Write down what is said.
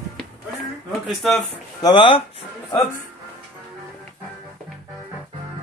Salut. Christophe, ça va? Hop.